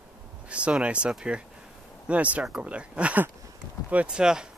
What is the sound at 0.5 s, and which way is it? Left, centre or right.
Speech, centre.